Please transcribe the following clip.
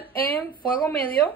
En fuego medio.